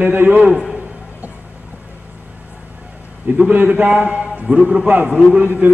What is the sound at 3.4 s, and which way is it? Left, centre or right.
A man's voice, right.